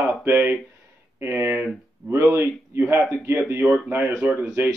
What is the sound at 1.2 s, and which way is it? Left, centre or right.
A man's voice, right.